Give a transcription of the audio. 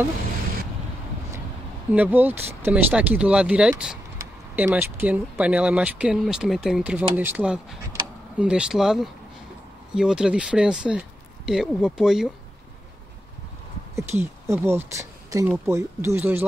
Na Bolt também está aqui do lado direito, é mais pequeno, o painel é mais pequeno, mas também tem um travão deste lado, um deste lado. E a outra diferença é o apoio. Aqui a Bolt tem o apoio dos dois lados.